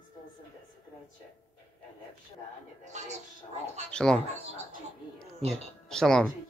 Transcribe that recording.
Шалом. Мир. Шалом.